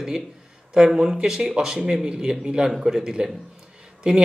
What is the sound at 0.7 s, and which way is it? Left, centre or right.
Speech, centre.